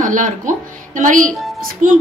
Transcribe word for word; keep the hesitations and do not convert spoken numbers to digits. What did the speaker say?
நல்லாயிருக்கும். இந்த மாதிரி ஸ்பூன்.